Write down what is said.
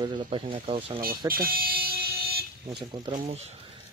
De la página Caos en la Huasteca. Nos encontramos.